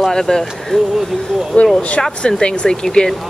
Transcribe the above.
A lot of the little shops and things, like you get